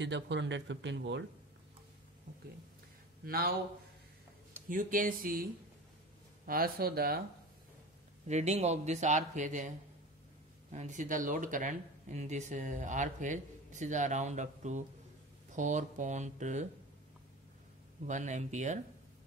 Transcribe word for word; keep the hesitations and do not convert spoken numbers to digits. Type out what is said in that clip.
Is the four hundred fifteen volt. Okay, now you can see also the reading of this R phase, and this is the load current in this, uh, R phase. This is around up to four point one ampere.